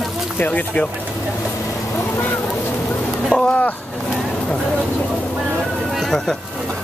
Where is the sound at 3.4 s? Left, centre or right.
Centre.